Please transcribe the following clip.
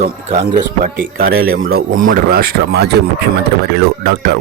Congress party కార్యాలయంలో ఉమ్మడి రాష్ట్ర మాజీ ముఖ్యమంత్రి వర్యులు డాక్టర్.